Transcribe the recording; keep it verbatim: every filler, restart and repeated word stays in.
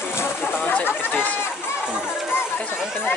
Tangan saya gede sih. Kayak sampean kene.